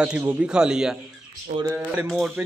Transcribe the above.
थी वो भी खा ली है। और मोड़ पे।